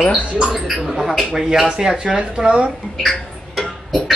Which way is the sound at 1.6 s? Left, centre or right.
Centre.